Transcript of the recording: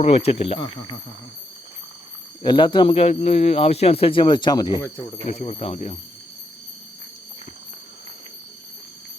വെച്ചിട്ടില്ല. എല്ലാത്തിനും നമുക്ക് ആവശ്യം അനുസരിച്ച് നമ്മൾ വെച്ചാൽ മതി. വെച്ച് കൊടുത്താൽ വെച്ച് കൊടുത്താൽ മതി.